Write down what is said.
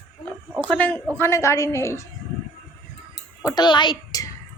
ওখানে ওখানে গাড়ি নেই, ওটা লাইট।